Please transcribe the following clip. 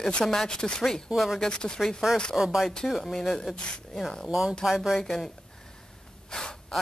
It's a match to three. Whoever gets to three first or by two. I mean, it's a long tie break, and.